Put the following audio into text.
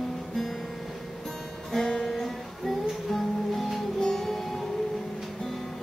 แต่ลึกลงในดิน